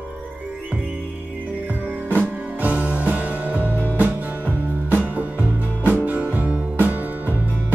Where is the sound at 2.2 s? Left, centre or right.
Right.